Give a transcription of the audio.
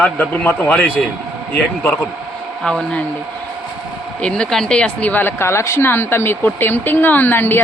డబ్బులు మాత్రం వాడేసేయండి, ఈ ఐటమ్ దొరకదు. అవునండి, ఎందుకంటే అసలు ఇవాళ కలెక్షన్ అంతా మీకు టెంప్టింగ్గా ఉందండి.